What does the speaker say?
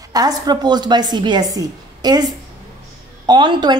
As proposed by CBSE is on